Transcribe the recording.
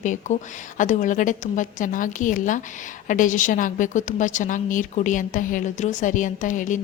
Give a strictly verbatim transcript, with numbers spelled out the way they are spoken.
ಬೇಕು, ಅದು ಒಳಗಡೆ ತುಂಬ ಚೆನ್ನಾಗಿ ಎಲ್ಲ ಡೈಜೆಷನ್ ಆಗಬೇಕು, ತುಂಬ ಚೆನ್ನಾಗಿ ನೀರು ಕುಡಿ ಅಂತ ಹೇಳಿದ್ರು. ಸರಿ ಅಂತ ಹೇಳಿ.